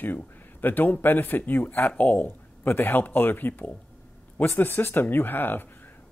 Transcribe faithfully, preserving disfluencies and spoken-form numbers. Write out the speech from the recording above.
Do that don't benefit you at all, but they help other people? What's the system you have?